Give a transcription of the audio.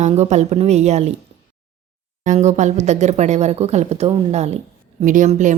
Mango పల్పును వేయాలి. Mango pulp దగ్గర పడే వరకు కలుపుతూ ఉండాలి. Medium flame.